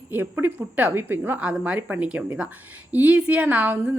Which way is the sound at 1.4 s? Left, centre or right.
Centre.